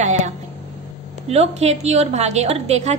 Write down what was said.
आया। लोग खेत की ओर भागे और देखा।